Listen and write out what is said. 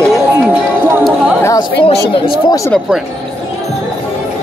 Now it's forcing a print.